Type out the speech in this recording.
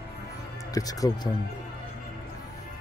Tetsikaw tan.